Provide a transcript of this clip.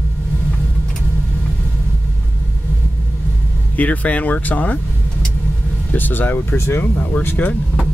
Heater fan works on it, just as I would presume. That works good.